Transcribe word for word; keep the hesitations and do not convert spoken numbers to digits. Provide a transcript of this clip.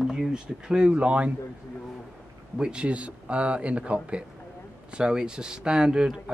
Use the clew line, which is uh, in the cockpit. So it's a standard.